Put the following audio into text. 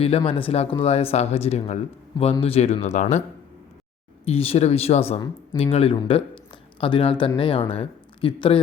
വില മനസ്സിലാക്കുന്നതായ സാഹചര്യങ്ങൾ വന്നുചേരുന്നതാണ്. ഈശ്വരവിശ്വാസം നിങ്ങളിലുണ്ട്. അതിനാൽ തന്നെയാണ് ഇത്രയധികം.